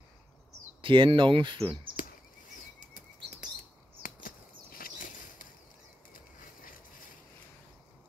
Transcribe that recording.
甜龙笋。